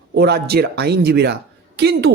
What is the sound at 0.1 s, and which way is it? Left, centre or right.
A man's voice, right.